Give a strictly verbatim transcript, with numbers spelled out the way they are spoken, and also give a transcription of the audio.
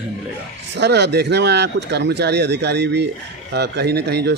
नहीं मिलेगा। सर, देखने में आया कुछ कर्मचारी अधिकारी भी कहीं ना कहीं जो।